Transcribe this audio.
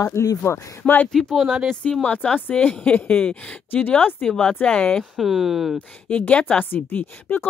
Leave am. My people, now they see matter say Judy Austin matter, e get as e be. Because.